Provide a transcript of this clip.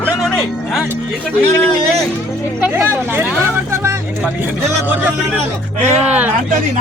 ఎక్కడికి వెళ్తావు నాన్న?